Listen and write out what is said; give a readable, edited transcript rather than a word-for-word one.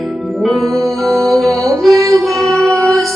Молилась.